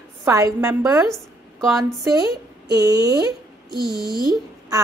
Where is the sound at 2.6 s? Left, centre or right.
Centre.